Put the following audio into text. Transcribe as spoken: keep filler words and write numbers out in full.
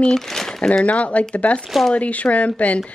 And they're not like the best quality shrimp, and